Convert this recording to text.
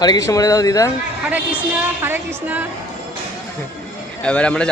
হরে কৃষ্ণ বলে দাও দিদা। হরে কৃষ্ণ হরে কৃষ্ণ। এবার আমরা।